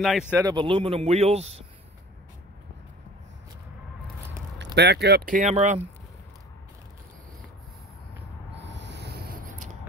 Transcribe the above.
Nice set of aluminum wheels. Backup camera.